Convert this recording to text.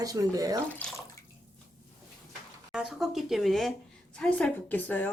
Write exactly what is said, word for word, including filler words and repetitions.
하시면 돼요. 다 섞었기 때문에 살살 붓겠어요.